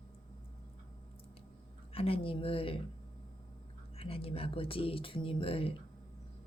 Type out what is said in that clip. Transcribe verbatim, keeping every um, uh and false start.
하나님을, 하나님 아버지 주님을.